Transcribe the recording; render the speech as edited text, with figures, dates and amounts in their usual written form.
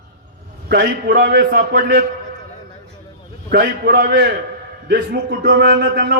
काही पुरावे सापडलेत, काही पुरावे देशमुख कुटुंबियांना त्यांना.